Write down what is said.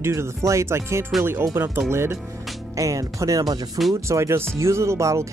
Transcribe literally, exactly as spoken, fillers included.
Due to the flights, I can't really open up the lid and put in a bunch of food, so I just use little bottle